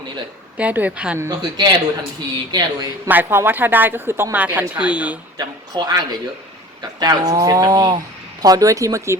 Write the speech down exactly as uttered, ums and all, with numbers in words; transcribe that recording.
นี้เลย แก้โดยพลัน ก็คือแก้โดยทันที แก้โดย หมายความว่าถ้าได้ก็คือต้องมาทันที แก้ใช่ครับจำข้ออ้างอย่าเยอะกับเจ้าชุดเซ็ตแบบนี้ อ๋อเพราะด้วยที่เมื่อกี้